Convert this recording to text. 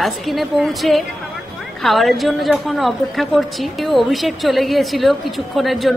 রাস্কিনে পৌঁছে খাবারের জন্য যখন অপেক্ষা করছি, অভিষেক চলে গিয়েছিল কিছুক্ষণের জন্য।